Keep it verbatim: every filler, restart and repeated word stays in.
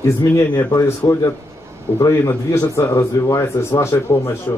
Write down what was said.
Изменения происходят, Украина движется, развивается, и с вашей помощью.